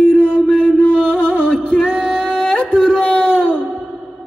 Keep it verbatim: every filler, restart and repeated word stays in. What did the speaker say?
Ηρωμένο κέντρο.